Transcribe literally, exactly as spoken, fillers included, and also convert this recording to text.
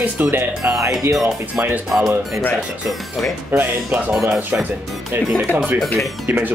To that uh, idea of its minus power and Right. such. So Okay. Right, and plus all the other strikes and everything that comes with, Okay. with Dimensional.